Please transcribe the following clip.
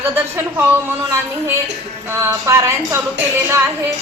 मार्गदर्शन व्हावं म्हणून आम्ही हे पारायण चालू केलेलं आहे.